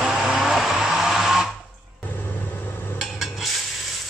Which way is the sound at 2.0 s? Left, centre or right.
Left.